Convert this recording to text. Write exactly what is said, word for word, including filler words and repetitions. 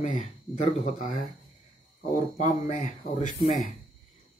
में दर्द होता है और पाम में और रिस्ट में।